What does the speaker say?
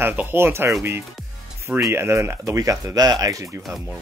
Have the whole entire week free, and then the week after that, I actually do have more